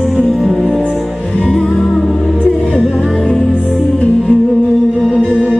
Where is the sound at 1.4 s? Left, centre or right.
Centre.